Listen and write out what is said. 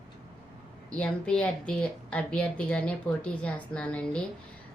MP అభ్యర్థిగానే పోటీ చేస్తున్నానండి.